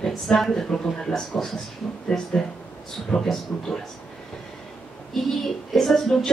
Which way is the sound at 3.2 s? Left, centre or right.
Centre.